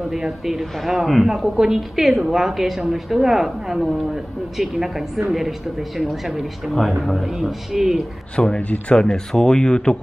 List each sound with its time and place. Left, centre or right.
0.1 s a woman's voice: centre
8.4 s speech: centre